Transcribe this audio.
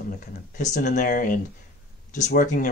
I'm going to kind of piston in there and just working